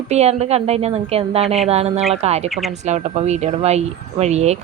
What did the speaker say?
ചെയ്യാണ്ട് കണ്ടു കഴിഞ്ഞാൽ നിങ്ങൾക്ക് എന്താണ് ഏതാണെന്നുള്ള കാര്യമൊക്കെ മനസ്സിലാവട്ടെ. അപ്പോൾ വീഡിയോയുടെ വഴിയേ.